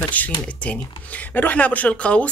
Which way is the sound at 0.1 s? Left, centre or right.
Left.